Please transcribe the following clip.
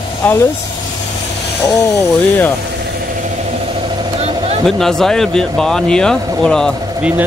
Alles. Oh, hier. Mit einer Seilbahn hier, oder wie nennt